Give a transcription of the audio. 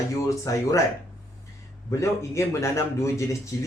Sayur-sayuran. Beliau ingin menanam dua jenis cili.